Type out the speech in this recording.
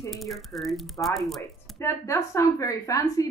Your current body weight. That does sound very fancy,